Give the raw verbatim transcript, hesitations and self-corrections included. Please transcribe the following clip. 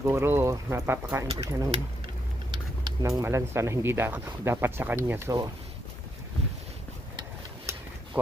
Siguro napapakain ko siya ng ng malansa na hindi da- dapat sa kanya. So.